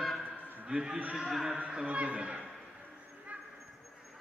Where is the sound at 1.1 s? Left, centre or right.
Centre.